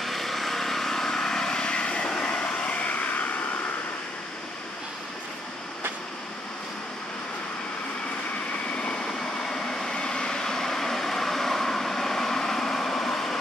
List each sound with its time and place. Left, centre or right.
0.0 s vehicle: centre; by 3.3 s left
9.5 s vehicle: centre